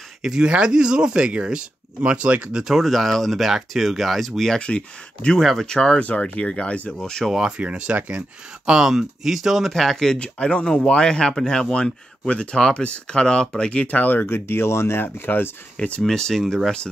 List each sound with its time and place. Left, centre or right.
0.2 s speech: centre
2.5 s speech: centre
4.6 s speech: left
5.4 s speech: centre
5.7 s speech: centre
7.3 s speech: centre
7.6 s speech: right
8.6 s speech: centre
10.1 s speech: left
14.2 s speech: left
16.0 s speech: centre